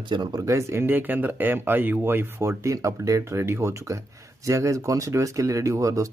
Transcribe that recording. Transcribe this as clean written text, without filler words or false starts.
Channel पर। Guys India के अंदर MIUI 14 update ready हो चुका है। जी हाँ गाइस, कौन से डिवाइस के लिए रेडी हुआ दोस्तों?